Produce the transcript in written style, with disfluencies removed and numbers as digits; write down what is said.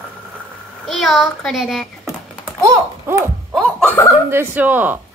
いいよ、これで。おおお、なんでしょう。